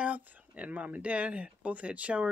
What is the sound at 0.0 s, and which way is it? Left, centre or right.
Speech, right.